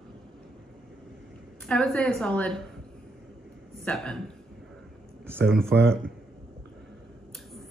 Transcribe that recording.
I would say a solid 7. 7 flat?